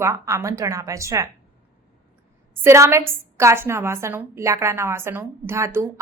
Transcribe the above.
આમંત્રણ આપે છે. સિરામિક્સ, કાચના વાસણો, લાકડાના વાસણો, ધાતુ.